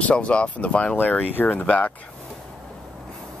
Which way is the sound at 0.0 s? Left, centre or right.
Centre.